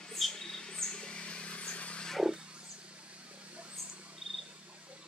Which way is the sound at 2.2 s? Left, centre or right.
Right.